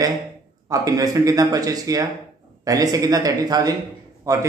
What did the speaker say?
आप इन्वेस्टमेंट कितना परचेज किया, पहले से कितना 30,000 और।